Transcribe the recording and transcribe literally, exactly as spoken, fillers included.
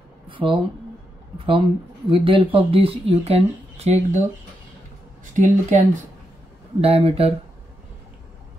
From, from with the help of this you can check the steel cans diameter.